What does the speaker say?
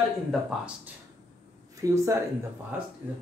In the past. Future in the past is a